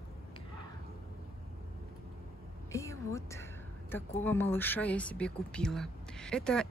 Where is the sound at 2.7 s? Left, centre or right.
Centre.